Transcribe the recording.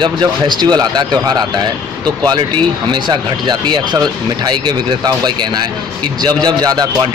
जब जब फेस्टिवल आता है, त्यौहार आता है, तो क्वालिटी हमेशा घट जाती है। अक्सर मिठाई के विक्रेताओं का ही कहना है कि जब जब ज़्यादा क्वांटिटी।